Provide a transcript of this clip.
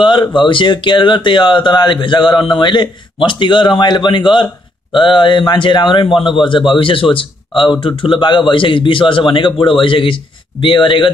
गर, भविष्यको केयर गर। त्यही तँलाई भेजा गराउन मैले, मस्ती गर, रमाइलो पनि गर, तर मान्छे राम्रो पनि बन्नुपर्छ, भविष्य सोच। अब ठुलो पाको भइसकिस्, 20 वर्ष भनेको बुढो भइसकिस्, बिहे गरेको।